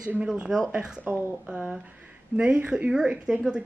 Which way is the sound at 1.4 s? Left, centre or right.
Centre.